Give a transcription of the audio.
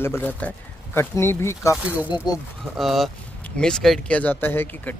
Available रहता है। कटनी भी काफ़ी लोगों को मिसगाइड किया जाता है कि कटनी।